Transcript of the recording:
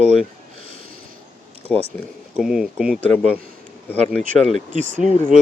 Класний. Кому треба гарний чарлік. І слур.